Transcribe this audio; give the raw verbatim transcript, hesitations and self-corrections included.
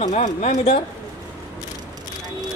Ma'am ma'am इधर।